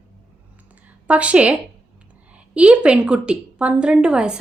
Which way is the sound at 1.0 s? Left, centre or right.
Right.